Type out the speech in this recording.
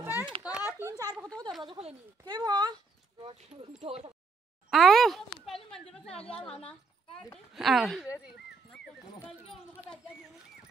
तीन चार बजे तो दरवाजा खोले नहीं। के भयो? आओ। आओ।